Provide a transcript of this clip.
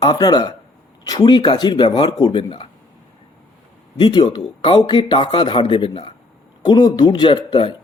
আপনারা ছুরি কাঁচির ব্যবহার করবেন না। দ্বিতীয়ত, কাউকে টাকা ধার দেবেন না। কোনো দূরযাত্রায়।